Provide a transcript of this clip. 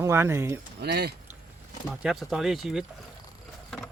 ของหวานให้ เอานี่ บ่าวแจ๊บสตอรี่ชีวิต